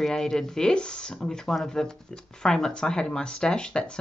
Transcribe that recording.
Created this with one of the framelits I had in my stash. That's